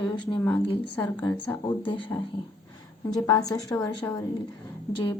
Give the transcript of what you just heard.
योजनेमागील सरकारचा उद्देश आहे. म्हणजे 65 वर्षावरील जे.